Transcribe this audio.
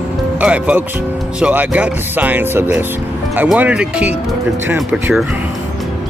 All right, folks, so I got the science of this. I wanted to keep the temperature.